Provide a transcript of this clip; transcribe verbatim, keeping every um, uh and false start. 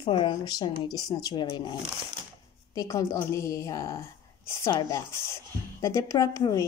For sandwich is not really nice. They called only uh, Starbucks. But the proper way.